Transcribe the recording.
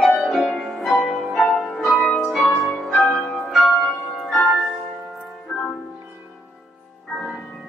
(no speech)